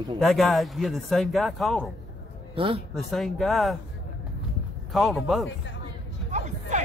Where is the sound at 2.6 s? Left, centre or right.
Right.